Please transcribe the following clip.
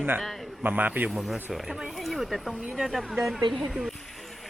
น่ะมาม่าไปอยู่มุมนั้นสวย ทำไมให้อยู่แต่ตรงนี้เดินเดินไปให้ดู